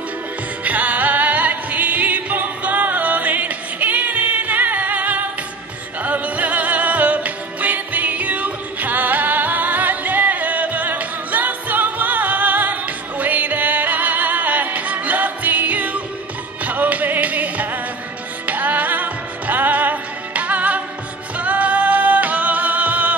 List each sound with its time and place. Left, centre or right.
0.7 s music: right